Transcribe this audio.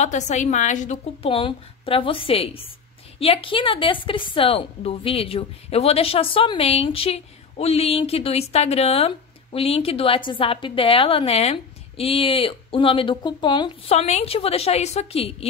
Essa imagem do cupom para vocês. E aqui na descrição do vídeo, eu vou deixar somente o link do Instagram, o link do WhatsApp dela, né? E o nome do cupom, somente vou deixar isso aqui. E